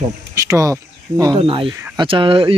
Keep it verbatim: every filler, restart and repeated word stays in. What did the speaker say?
Stop. তো নাই। আচ্ছা।